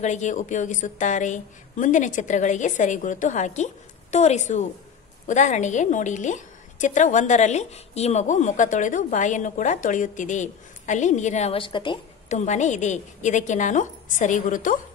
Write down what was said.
ಗಳಿಗೆ ಉಪಯೋಗಿಸುತ್ತಾರೆ. ಮುಂದಿನ ಚಿತ್ರಗಳಿಗೆ ಸರಿ ಗುರುತು ಹಾಕಿ ತೋರಿಸು. ಉದಾಹರಣೆಗೆ ನೋಡಿ, ಇಲ್ಲಿ ಚಿತ್ರ 1ರಲ್ಲಿ ಈ ಮಗು ಮುಖ ತೊಳೆದು ಬಾಯನ್ನು ಕೂಡ ತೊಳೆಯುತ್ತಿದೆ. ಅಲ್ಲಿ ನೀರಿನ ಅವಶ್ಯಕತೆ ತುಂಬಾನೇ ಇದೆ. ಇದಕ್ಕೆ ನಾನು ಸರಿ ಗುರುತು.